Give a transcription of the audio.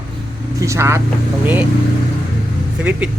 ที่ชาร์จตรงนี้ สวิตช์ปิด